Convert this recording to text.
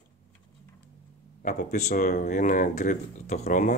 Από πίσω είναι γκρι το χρώμα.